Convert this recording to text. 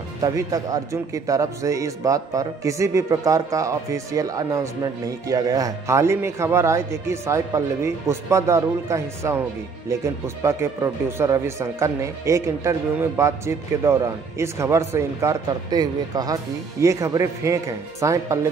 तभी तक अर्जुन की तरफ से इस बात पर किसी भी प्रकार का ऑफिशियल अनाउंसमेंट नहीं किया गया है। हाल ही में खबर आई थी कि साई पल्लवी पुष्पा the rule का हिस्सा होगी, लेकिन पुष्पा के प्रोड्यूसर रविशंकर ने एक इंटरव्यू में बातचीत के दौरान इस खबर से इनकार करते हुए कहा कि ये खबरें फेक हैं। साई पल्लवी।